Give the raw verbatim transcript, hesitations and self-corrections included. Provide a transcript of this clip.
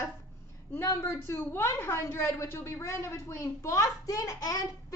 Number to one hundred, which will be random between Boston and